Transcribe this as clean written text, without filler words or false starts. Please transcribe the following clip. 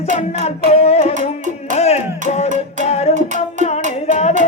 சொன்னால் போதும் ஒரு கருமம் அணுகாதே.